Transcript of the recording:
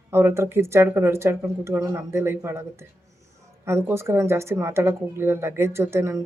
ಅವ್ರ ಹತ್ರ ಕಿರ್ಚಾಡ್ಕೊಂಡು ಅರ್ಚಾಡ್ಕೊಂಡು ಕೂತ್ಕೊಂಡು ನಮ್ಮದೇ ಲೈಫ್ ಹಾಳಾಗುತ್ತೆ. ಅದಕ್ಕೋಸ್ಕರ ನಾನು ಜಾಸ್ತಿ ಮಾತಾಡೋಕೆ ಹೋಗಲಿಲ್ಲ ಲಗೇಜ್ ಜೊತೆ. ನನಗೆ.